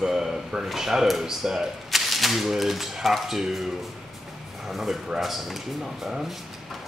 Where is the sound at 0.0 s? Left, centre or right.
Centre.